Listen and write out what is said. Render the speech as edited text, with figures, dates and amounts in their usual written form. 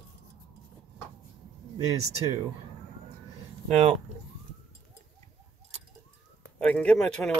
These two. Now, I can get my 21